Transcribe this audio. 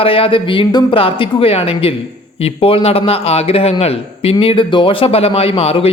പറയാതെ വീണ്ടും പ്രാർത്ഥിക്കുകയാണെങ്കിൽ ഇപ്പോൾ നടന്ന ആഗ്രഹങ്ങൾ പിന്നീട് ദോഷഫലമായി മാറുകയും.